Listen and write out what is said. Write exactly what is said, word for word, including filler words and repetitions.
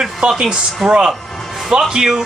Fucking scrub. Fuck you.